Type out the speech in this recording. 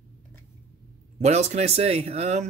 What else can I say?